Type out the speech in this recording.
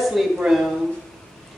Leslie Brown.